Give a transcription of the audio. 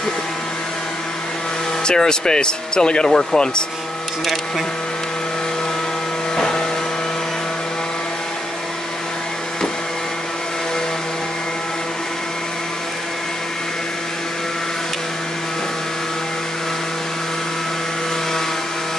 It's aerospace. It's only got to work once. Exactly.